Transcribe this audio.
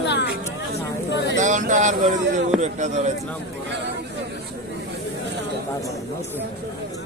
আধা ঘন্টা আর করে দিতে গরু একটা ধরাইছি।